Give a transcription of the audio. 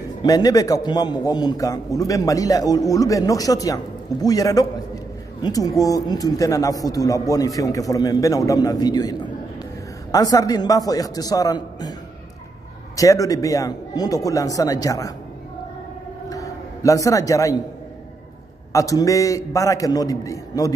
Mais ne bɛ ka kuma mɔgɔ mun kan, olu bɛ Mali la, olu bɛ Nouakchott yan, u b'u yɛrɛ dɔn. N tun ko n tun tɛna na photo la bɔ ni fɛnw kɛ fɔlɔ, mais n bɛna o daminɛ vidéo in na. Ansardine, n b'a fɔ ikhtisaran, cɛ dɔ de bɛ yan mun tɔgɔ ko Lansana Jara. Lansana Jara in, a tun bɛ baara kɛ Nɔdib de.